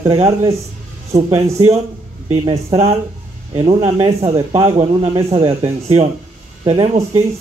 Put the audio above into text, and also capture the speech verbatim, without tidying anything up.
Entregarles su pensión bimestral en una mesa de pago, en una mesa de atención. Tenemos quince.